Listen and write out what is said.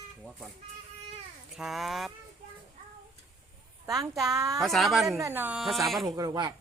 หัวก่อน ครับ ตั้งจ้า ภาษาบ้าน เล่นด้วยหน่อย ภาษาบ้านผมก็เรียกว่า